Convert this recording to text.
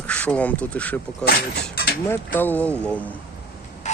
Що вам тут іще показувати? Металолом.